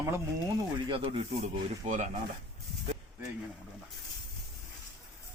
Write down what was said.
നമ്മൾ 3 കുഴിക്കകത്തോട്ട് ഇട്ട് കൊടുക്കും ഒരുപോലെ. അതാ ഇങ്ങനെ കൊണ്ടുവന്ന.